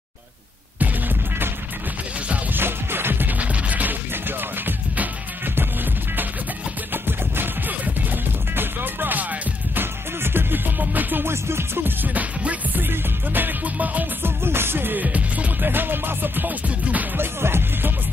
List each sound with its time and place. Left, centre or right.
0.7 s music: right
2.5 s music: right
3.3 s music: right
6.9 s music: right
14.4 s music: right
17.4 s music: right